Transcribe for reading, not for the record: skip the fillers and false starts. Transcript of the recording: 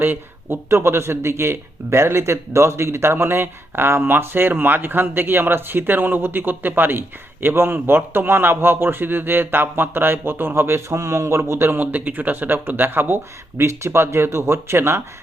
উত্তরপ্রদেশের দিকে বেরেলিতে 10 ডিগ্রি। তার মানে মাসের মাঝখান থেকেই আমরা শীতের অনুভূতি করতে পারি। এবং বর্তমান আবহাওয়া পরিস্থিতিতে তাপমাত্রায় পতন হবে সোম, মঙ্গল, বুধের মধ্যে কিছুটা, সেটা একটু দেখাবো। বৃষ্টিপাত যেহেতু হচ্ছে না।